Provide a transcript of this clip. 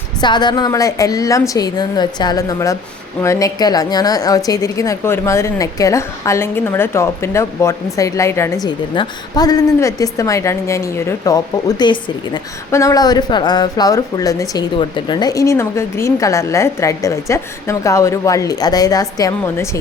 സാധാരണ നമ്മൾ എല്ലാം ചെയ്യുന്നതെന്ന് വെച്ചാൽ നമ്മൾ നെക്കല, ഞാൻ ചെയ്തിരിക്കുന്നതൊക്കെ ഒരുമാതിരി നെക്കല അല്ലെങ്കിൽ നമ്മുടെ ടോപ്പിന്റെ ബോട്ടം സൈഡിലായിട്ടാണ് ചെയ്തിരുന്നത്. അപ്പോൾ അതിൽ നിന്ന് വ്യത്യസ്തമായിട്ടാണ് ഞാൻ ഈ ഒരു ടോപ്പ് ഉദ്ദേശിച്ചിരിക്കുന്നത്. അപ്പോൾ നമ്മൾ ആ ഒരു ഫ്ലവർ ഫുള്ളൊന്ന് ചെയ്ത് കൊടുത്തിട്ടുണ്ട്. ഇനി നമുക്ക് ഗ്രീൻ കളറിലെ ത്രെഡ് വെച്ച് നമുക്ക് ആ ഒരു വള്ളി, അതായത് ആ സ്റ്റെം ഒന്ന്